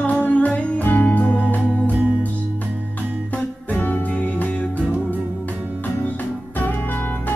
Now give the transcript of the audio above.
On rainbows, but baby, here goes.